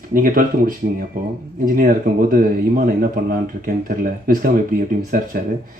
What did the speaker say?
நீங்கள் 12th முடிச்சிருந்தீங்க. அப்போது இன்ஜினியராக இருக்கும்போது இமான் என்ன பண்ணலான்ட்டு இருக்கேன்னு தெரில, விஸ்காம் எப்படி அப்படின்னு விசாரிச்சார்.